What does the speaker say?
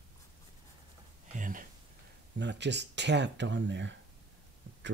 And not just tapped on there.